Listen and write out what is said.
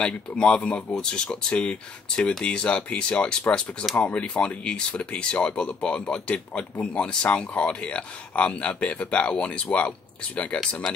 Maybe my other motherboard's just got two of these PCI Express, because I can't really find a use for the PCI at the bottom, but I wouldn't mind a sound card here, a bit of a better one as well, because we don't get so many.